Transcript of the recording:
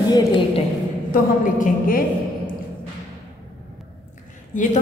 ये रेट है, तो हम लिखेंगे, ये तो।